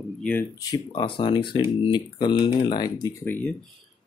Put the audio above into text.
ये चिप आसानी से निकलने लायक दिख रही है।